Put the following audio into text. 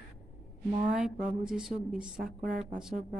মই প্ৰভু যীশুক বিশ্বাস কৰাৰ পাছৰ পৰা।